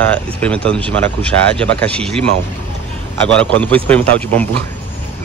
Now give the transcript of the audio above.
Experimentando de maracujá, de abacaxi e de limão. Agora, quando vou experimentar o de bambu?